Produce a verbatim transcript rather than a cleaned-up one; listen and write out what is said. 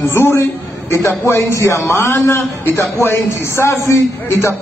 Nzuri, itakuwa nchi ya maana, itakuwa nchi safi, itakuwa.